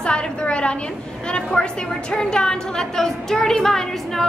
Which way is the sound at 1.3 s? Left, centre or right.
Centre.